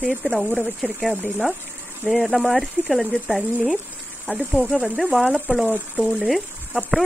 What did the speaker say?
சேர்த்து நான் ஊற வச்சுருக்கேன் அப்படின்னா, நம்ம அரிசி களைஞ்ச தண்ணி, அது போக வந்து வாழைப்பழம் தோல், அப்புறம்.